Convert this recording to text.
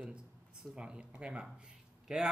跟次方一样，OK 吗？OK 啊。